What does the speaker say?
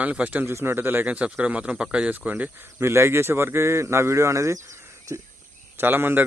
First time చూసినట్టయితే like and subscribe మాత్రం పక్కా చేసుకోండి. మీరు లైక్ చేసే వరకు నా వీడియో అనేది చాలామంది.